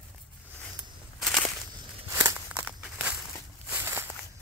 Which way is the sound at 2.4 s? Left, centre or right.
Centre.